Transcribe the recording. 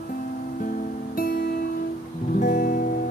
(no speech)